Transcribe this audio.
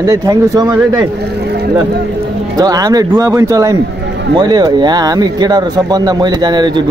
Dai thank you so much है दाइ। ल हामीले डुवा पनि चलायौँ। मैले यहाँ हामी केटाहरू सबभन्दा मैले जाने रहेछु।